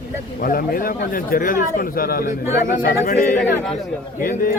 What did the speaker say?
వాళ్ళ మీద కొంచెం చర్య తీసుకోండి సార్. వాళ్ళని సస్పెండ్ చేయండి. ఏంది?